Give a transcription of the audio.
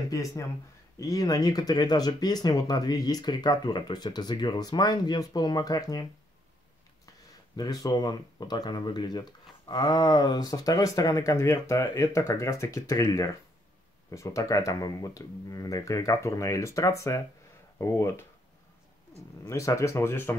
Песням. И на некоторые даже песни, вот на две есть карикатура. То есть это The Girl Is Mine, где он с Полом Маккартни нарисован. Вот так она выглядит. А со второй стороны конверта это как раз таки Триллер. То есть вот такая там вот карикатурная иллюстрация. Вот. Ну и, соответственно, вот здесь что